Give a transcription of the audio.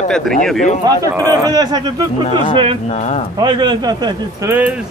Pedrinha, viu? Basta que vender essa aqui tudo por 200. Não. Olha que nós tem aqui 3.